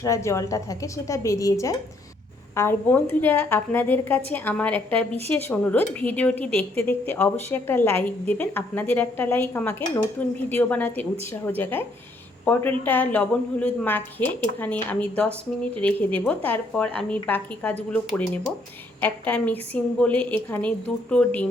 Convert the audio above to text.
জলটা থাকে সেটা বেরিয়ে যায়। আর বন্ধুরা, আপনাদের কাছে আমার একটা বিশেষ অনুরোধ, ভিডিওটি দেখতে দেখতে অবশ্যই একটা লাইক দেবেন। আপনাদের একটা লাইক আমাকে নতুন ভিডিও বানাতে উৎসাহ জাগায়। পটলটা লবণ হলুদ মাখিয়ে এখানে আমি 10 মিনিট রেখে দেব। তারপর আমি বাকি কাজগুলো করে নেব। একটা মিক্সিং বলে এখানে দুটো ডিম।